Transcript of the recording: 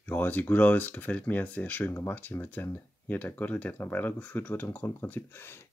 Ja, sieht gut aus, gefällt mir, sehr schön gemacht hier mit den, hier der Gürtel, der dann weitergeführt wird im Grundprinzip.